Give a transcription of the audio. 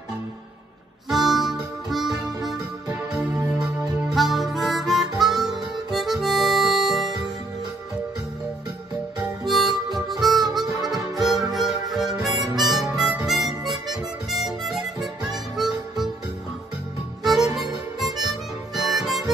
(no speech)